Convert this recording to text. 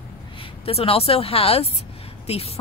This one also has the